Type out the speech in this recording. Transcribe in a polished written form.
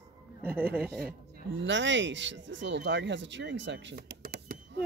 Nice. This little dog has a cheering section.